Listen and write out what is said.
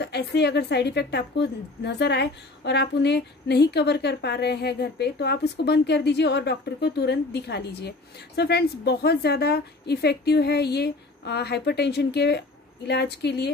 ऐसे अगर side effect आपको नज़र आए और आप उन्हें नहीं कवर कर पा रहे हैं घर पे, तो आप उसको बंद कर दीजिए और डॉक्टर को तुरंत दिखा लीजिए। सो फ्रेंड्स, बहुत ज़्यादा इफ़ेक्टिव है ये हाइपरटेंशन के इलाज के लिए।